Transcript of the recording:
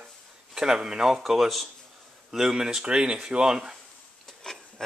You can have them in all colours. Luminous green if you want.